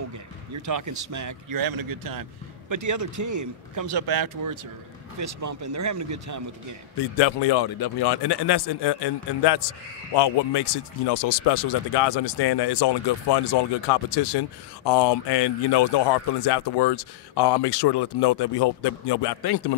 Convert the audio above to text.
Game. You're talking smack. You're having a good time. But the other team comes up afterwards or fist bumping. They're having a good time with the game. They definitely are. They definitely are. And that's what makes it so special is that the guys understand that it's all in good fun. It's all in good competition. And there's no hard feelings afterwards. I make sure to let them know that we hope that I thank them.